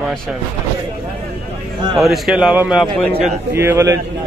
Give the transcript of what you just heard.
माशाअल्लाह। और इसके अलावा मैं आपको इनके ये वाले।